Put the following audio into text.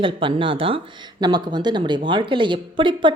பண்ணாதான் நமக்கு வந்து நம்முடைய வாழ்க்கையில் எப்படிப்பட்ட